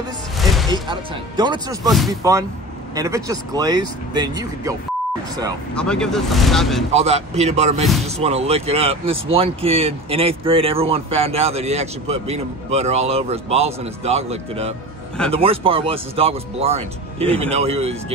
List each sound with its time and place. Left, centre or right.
0.4 s music: centre
0.7 s speech: centre
1.9 s speech: centre
2.9 s speech: centre
5.8 s speech: centre
6.9 s speech: right